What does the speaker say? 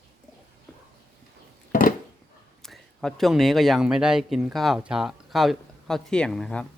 ครับช่วงนี้ก็ยังไม่ได้กินข้าวเช้าข้าวเที่ยงนะครับ